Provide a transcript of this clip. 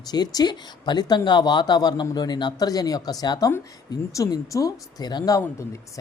చేర్చి ఫలితంగా వాతావరణంలోని నత్రజని యొక్క శాతం ఇంచుమించు స్థిరంగా ఉంటుంది.